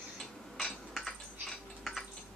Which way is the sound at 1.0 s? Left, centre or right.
Centre.